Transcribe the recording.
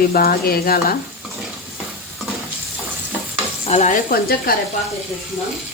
బాగా వేగాల. అలాగే కొంచెం కరివేపాకు వేసేస్తున్నాం.